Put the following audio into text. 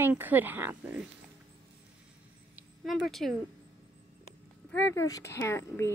Could happen. Number two, predators can't be